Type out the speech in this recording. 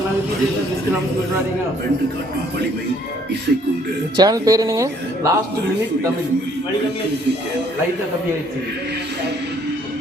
வென்று காட்டும் வலிமை இசை கொண்டு. சேனல் பேர் என்னங்க? Last minute Tamil. லைட்டாக கம்மி ஆயிடுச்சு.